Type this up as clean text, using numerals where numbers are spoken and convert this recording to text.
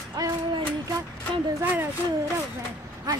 I already got some designer to the red. I